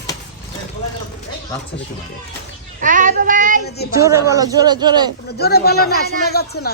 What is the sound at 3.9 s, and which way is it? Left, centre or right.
A man's voice, centre.